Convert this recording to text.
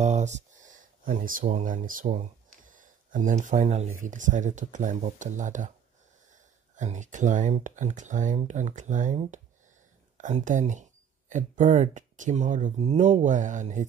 Glass, and he swung and he swung. And then finally he decided to climb up the ladder. And he climbed and climbed and climbed. And then a bird came out of nowhere and hit.